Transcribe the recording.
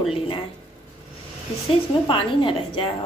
लेना है, जिससे इसमें पानी न रह जाए।